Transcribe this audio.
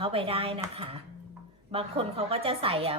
เข้าไปได้นะคะ บางคนเขาก็จะใส่